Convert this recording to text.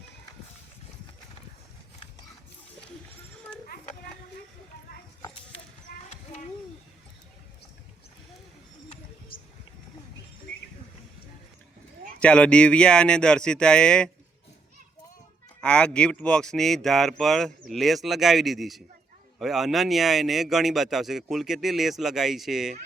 ચાલો, દિવ્યા અને દર્શિતાએ આ ગિફ્ટ બોક્સની ધાર પર લેસ લગાવી દીધી છે. હવે અનન્યા એને ગણી બતાવશે કે કુલ કેટલી લેસ લગાવી છે.